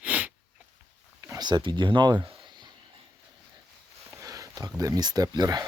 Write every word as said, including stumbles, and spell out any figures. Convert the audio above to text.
Все підігнали. Так, де мій степлер?